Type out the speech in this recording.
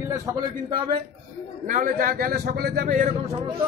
কিনলে সকলে কিনতে হবে, না হলে যা গেলে সকলে যাবে, এরকম সমস্ত।